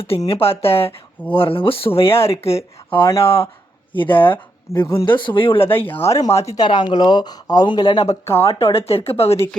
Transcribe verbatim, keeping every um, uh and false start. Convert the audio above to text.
தின்னு பார்த்தேன், ஓரளவு சுவையாக இருக்குது. ஆனால் இதை மிகுந்த சுவை உள்ளதை யார் மாற்றி தராங்களோ அவங்கள நம்ம காட்டோட தெற்கு பகுதிக்கு.